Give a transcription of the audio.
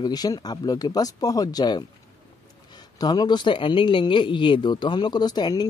Notification आप लोग के पास पहुंच जाए। तो हम लोग दोस्तों एंडिंग लेंगे ये दो। तो हम लोग को दोस्तों एंडिंग।